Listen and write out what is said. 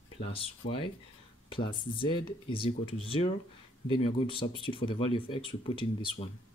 plus y plus z is equal to 0. Then we are going to substitute for the value of x, we put in this one.